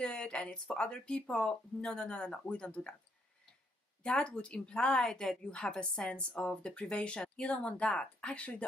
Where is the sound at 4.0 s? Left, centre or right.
Left.